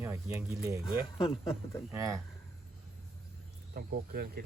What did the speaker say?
ย่อยเคียงกินเหล็กเด้ ต้องพกเครื่องคิด